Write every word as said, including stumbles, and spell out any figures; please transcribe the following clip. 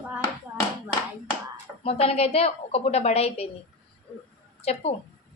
మొత్తానికైతే ఒక పూట బడి అయిపోయింది. చెప్పు.